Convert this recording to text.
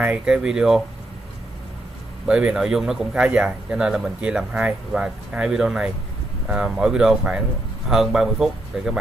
Hai cái video, bởi vì nội dung nó cũng khá dài cho nên là mình chia làm hai, và hai video này mỗi video khoảng hơn 30 phút thì các bạn.